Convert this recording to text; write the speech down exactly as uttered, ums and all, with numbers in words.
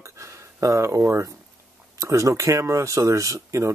uh, or there's no camera, so there's, you know,